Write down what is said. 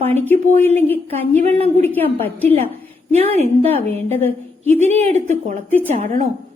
പണിക്ക് പോയില്ലെങ്കിൽ കഞ്ഞിവെള്ളം കുടിക്കാൻ പറ്റില്ല. ഞാൻ എന്താ വേണ്ടത്? ഇതിനെ എടുത്ത് കുളത്തി ചാടണോ?